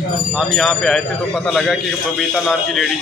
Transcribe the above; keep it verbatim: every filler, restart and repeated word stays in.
हम यहाँ पे आए थे तो पता लगा कि बबीता नाम की लेडीज।